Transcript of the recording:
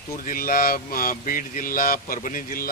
लातूर जिल्हा, बीड जिल्हा, परभणी जिल्हा.